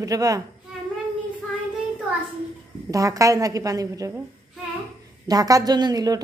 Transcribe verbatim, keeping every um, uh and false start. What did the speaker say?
ফুটাবা? হ্যাঁ, আমরা নীলফামারীতেই তো আছি। ঢাকায় নাকি পানি ফুটাবে? হ্যাঁ। ঢাকার জন্য নিল।